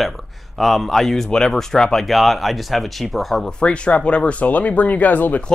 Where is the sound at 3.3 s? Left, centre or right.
Centre; by 5.4 s left.